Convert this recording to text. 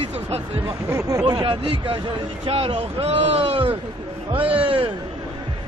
Požárníka, železničárov. Oj.